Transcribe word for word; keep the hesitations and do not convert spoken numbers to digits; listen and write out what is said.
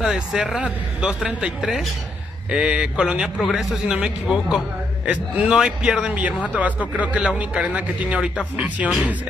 De Serra doscientos treinta y tres, eh, Colonia Progreso, si no me equivoco. Es, no hay pierde en Villahermosa, Tabasco. Creo que es la única arena que tiene ahorita funciones.